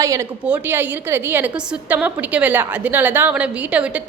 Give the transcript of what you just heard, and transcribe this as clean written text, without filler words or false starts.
எனக்கு போட்டியா இருக்கிறது எனக்கு சுத்தமா பிடிக்கவே இல்லை. அதனாலதான் அவனை வீட்டை விட்டு.